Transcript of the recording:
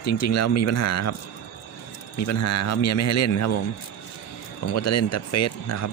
จริง ๆ แล้วมีปัญหาครับ มีปัญหาครับเมียไม่ให้เล่นครับผม ผมก็จะเล่นแต่เฟซนะครับ